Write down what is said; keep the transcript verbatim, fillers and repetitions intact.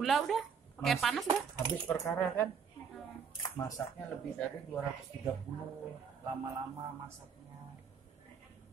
Gula udah, pakai air panas udah. Habis perkara kan? Masaknya lebih dari dua ratus tiga puluh, lama-lama masaknya.